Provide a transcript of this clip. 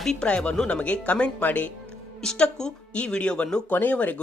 ಅಭಿಪ್ರಾಯವನ್ನು ನಮಗೆ ಕಮೆಂಟ್ ಮಾಡಿ. ಇಷ್ಟಕ್ಕೂ ಈ ವಿಡಿಯೋವನ್ನು ಕೊನೆಯವರೆಗೂ.